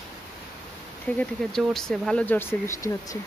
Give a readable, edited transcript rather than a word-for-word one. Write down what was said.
থেকে থেকে জোরসে, ভালো জোরসে বৃষ্টি হচ্ছে।